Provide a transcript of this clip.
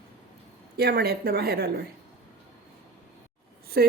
या मण्यातनं बाहेर आलो आहे. सो.